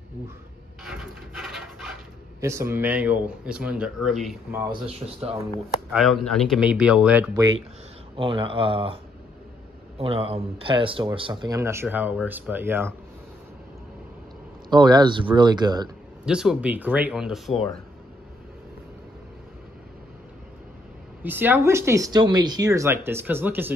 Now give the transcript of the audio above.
Ooh. It's a manual. It's one of the early models. It's just I think it may be a lead weight on a pedestal or something. I'm not sure how it works, but yeah. Oh, that is really good. This would be great on the floor. You see, I wish they still made heaters like this, because look, it's